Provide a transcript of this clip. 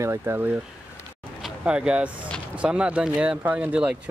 Me like that, Leo. All right, guys. So I'm not done yet. I'm probably going to do like 2